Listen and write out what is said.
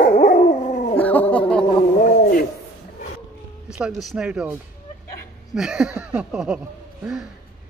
It's like the snow dog.